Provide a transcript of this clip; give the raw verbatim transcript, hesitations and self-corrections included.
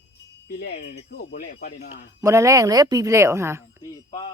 ปีแรกเลยคือบ่แรกปานนี้เนาะ บ่ได้แรงเลยปีที่แล้วค่ะ ปีป้า